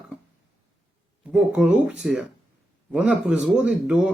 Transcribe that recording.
Бо корупція, вона призводить до